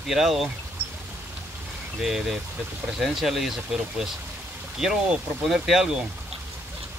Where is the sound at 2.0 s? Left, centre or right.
Centre.